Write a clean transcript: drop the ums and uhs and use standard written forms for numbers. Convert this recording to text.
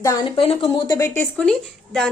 దానిపైన ఒక మూత పెట్టేసుకుని.